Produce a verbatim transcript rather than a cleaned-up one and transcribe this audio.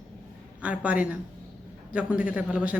আর পারে না। যখন থেকে তার ভালোবাসা।